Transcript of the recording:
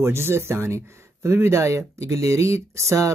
هو الجزء الثاني. فبالبداية يقول لي read.